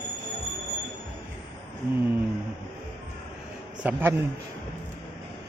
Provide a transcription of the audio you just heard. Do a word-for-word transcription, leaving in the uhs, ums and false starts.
อืม สัมพันธ์